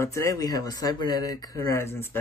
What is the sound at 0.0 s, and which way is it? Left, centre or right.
Speech, left.